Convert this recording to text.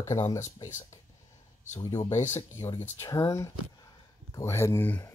Working on this basic. So we do a basic, Yoda gets turned. Go ahead and